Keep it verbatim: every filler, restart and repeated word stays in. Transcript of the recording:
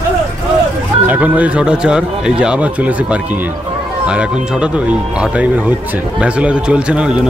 এখন বাজে ছটা চার, এই যে আবার চলেছে পার্কিংয়ে। আর এখন ছটা তো এই ভাটা এবার হচ্ছে, ভ্যাসেল হয়তো চলছে না, ওই জন্য।